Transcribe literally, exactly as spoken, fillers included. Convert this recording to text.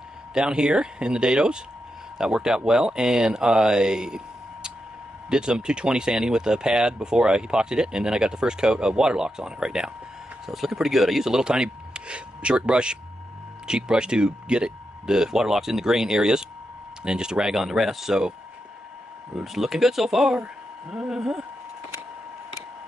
Down here in the dados, that worked out well, and I did some two twenty sanding with the pad before I epoxied it, and then I got the first coat of Waterlox on it right now. So it's looking pretty good. I used a little tiny short brush, cheap brush to get it, the Waterlox in the grain areas, and then just a rag on the rest. So it's looking good so far. Uh-huh.